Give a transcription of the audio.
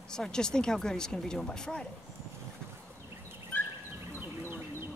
So just think how good he's going to be doing by Friday.